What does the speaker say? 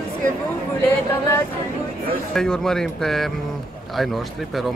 Îi urmărim pe ai noștri, pe români.